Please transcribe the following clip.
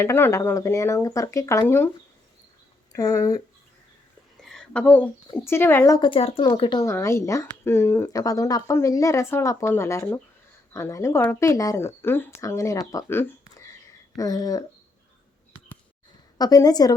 രണ്ടെണ്ണം ഉണ്ടായിരുന്നുള്ളൂ. പിന്നെ ഞാനങ്ങ് പെറുക്കി കളഞ്ഞു. അപ്പോൾ ഇച്ചിരി വെള്ളമൊക്കെ ചേർത്ത് നോക്കിയിട്ടൊന്നും ആയില്ല. അപ്പോൾ അതുകൊണ്ട് അപ്പം വലിയ രസമുള്ള അപ്പമൊന്നും അല്ലായിരുന്നു, എന്നാലും കുഴപ്പമില്ലായിരുന്നു. അങ്ങനെ ഒരപ്പം. അപ്പോൾ ഇന്ന്.